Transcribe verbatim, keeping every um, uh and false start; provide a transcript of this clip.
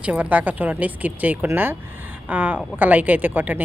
చివరి దాకా చూడండి, స్కిప్ చేయకుండా. ఒక లైక్ అయితే కొట్టండి.